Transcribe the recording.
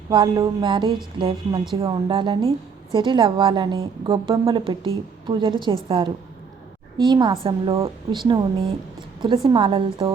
వాళ్ళు marriage life మంచిగా ఉండాలని, సెటిల్ అవ్వాలని గొబ్బెమ్మలు పెట్టి పూజలు చేస్తారు. ఈ మాసంలో విష్ణువుని తులసి మాలలతో.